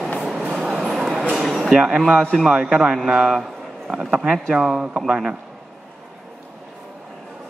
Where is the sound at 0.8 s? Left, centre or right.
Centre.